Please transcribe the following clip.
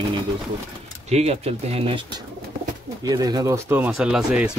नहीं दोस्तों। ठीक है, अब चलते हैं नेक्स्ट। ये देखें दोस्तों, माशाअल्लाह से।